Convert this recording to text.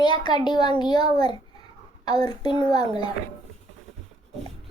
நிறையா கடி வாங்கியும் அவர் பின்வாங்கலை.